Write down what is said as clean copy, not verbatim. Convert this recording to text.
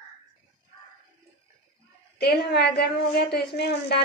तेल हमारा गर्म हो गया तो इसमें हम डाल